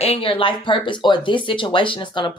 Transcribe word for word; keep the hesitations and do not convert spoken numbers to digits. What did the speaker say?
In your life purpose, or this situation is gonna